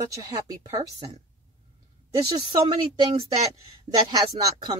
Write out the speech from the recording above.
Such a happy person. There's just so many things that has not come.